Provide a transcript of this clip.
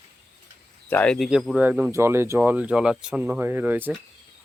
চারিদিকে পুরো একদম জলে জল জলাচ্ছন্ন হয়ে রয়েছে।